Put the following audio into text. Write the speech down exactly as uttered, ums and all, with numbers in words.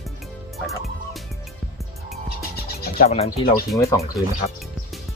ไปครับ หลังจากวันนั้นที่เราทิ้งไว้สองคืนนะครับ